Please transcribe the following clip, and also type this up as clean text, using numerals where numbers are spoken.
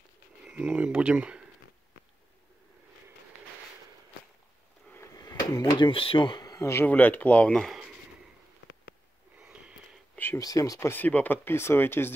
Ну и будем все оживлять плавно. В общем, всем спасибо, подписывайтесь.